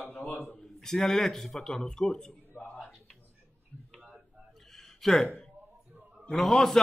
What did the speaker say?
Il segnale elettrico si è fatto l'anno scorso. Cioè, una cosa.